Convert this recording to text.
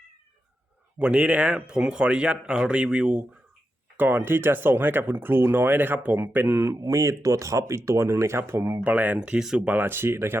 วันนี้นะฮะผมขออนุญาตรีวิว ก่อนที่จะส่งให้กับคุณครูน้อยนะครับ ผมเป็นมีดตัวท็อปอีกตัวหนึ่งนะครับ ผมแบรนด์ทิสุบาราชินะครับ